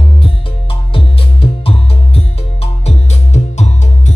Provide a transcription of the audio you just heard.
(no speech)